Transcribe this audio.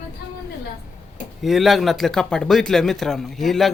थांबून दिला. हे लग्नातलं कपाट बघितलं मित्रांनो, हे लग्न.